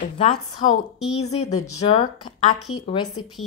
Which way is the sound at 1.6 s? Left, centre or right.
Centre.